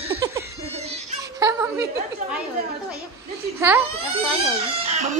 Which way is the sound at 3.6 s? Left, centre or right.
Centre.